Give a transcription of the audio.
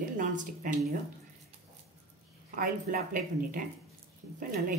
Nonstick பேன்லேயோ oil ஃபுல்லாக apply பண்ணிட்டேன். இப்போ நல்லா